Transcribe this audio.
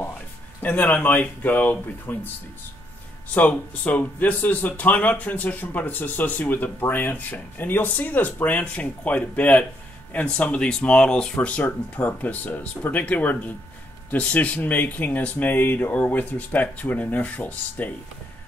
And then I might go between these. So this is a timeout transition, but it's associated with a branching. And you'll see this branching quite a bit in some of these models for certain purposes, particularly where decision making is made or with respect to an initial state.